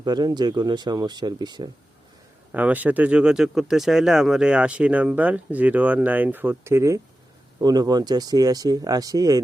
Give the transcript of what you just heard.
পারেন যে কোনো সমস্যার বিষয়। আমার সাথে যোগাযোগ করতে চাইলে আমার এই 80 নাম্বার 01943498680 এই।